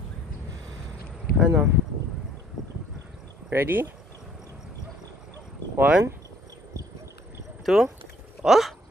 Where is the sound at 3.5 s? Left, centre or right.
Right.